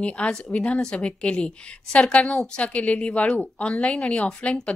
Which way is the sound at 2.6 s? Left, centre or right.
Left.